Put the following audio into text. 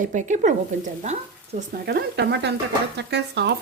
అయిపోయాక ఇప్పుడు ఓపెన్ చేద్దాం. చూస్తున్నారు కదా, టమాటా అంతా కూడా చక్కగా సాఫ్ట్.